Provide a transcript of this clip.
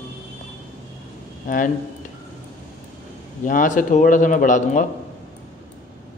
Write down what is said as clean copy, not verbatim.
And यहाँ से थोड़ा सा मैं बढ़ा दूंगा।